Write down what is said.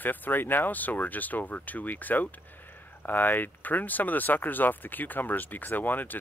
5th right now, so we're just over 2 weeks out. I pruned some of the suckers off the cucumbers because I wanted to